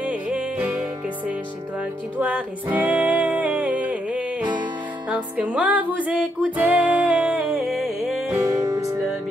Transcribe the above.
Que c'est chez toi que tu dois rester. Parce que moi vous écoutez, plus le